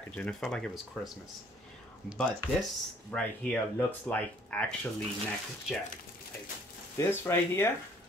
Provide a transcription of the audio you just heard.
And it felt like it was Christmas. But this right here looks like actually next gen. Like this right here.